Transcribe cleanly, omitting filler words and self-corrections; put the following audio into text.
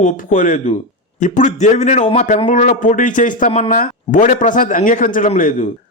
ఒప్పుకోలేదు. ఇప్పుడు దేవినేని ఉమా పెనమలూరులో పోటీ చేయిస్తామన్నా బోడె ప్రసాద్ అంగీకరించడం లేదు.